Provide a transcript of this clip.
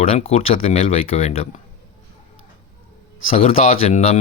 உடன் கூர்ச்சத்தின் மேல் வைக்க வேண்டும். சகிருதா சின்னம்.